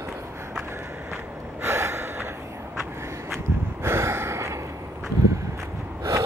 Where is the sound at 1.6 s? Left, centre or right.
Right.